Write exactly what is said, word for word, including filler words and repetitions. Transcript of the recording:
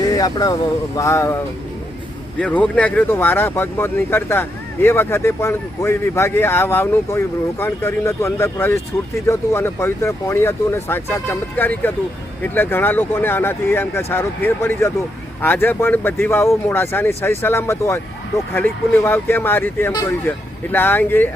એ આપણા વા- જે રોગ નીકળ્યો તો વારા પગમાં જ નીકળતા, એ વખતે પણ કોઈ વિભાગે આ વાવનું કોઈ રોકાણ કર્યું નહોતું. અંદર પ્રવેશ છૂટથી જ હતું અને પવિત્ર પાણી હતું અને સાક્ષાત ચમત્કારિક હતું, એટલે ઘણા લોકોને આનાથી એમ કે સારો ફેર પડી જતો. આજે પણ બધી વાવો મોડાસાની સહી સલામત હોય તો ખલીકપુરની વાવ કેમ આ રીતે એમ કર્યું છે? એટલે આ અંગે.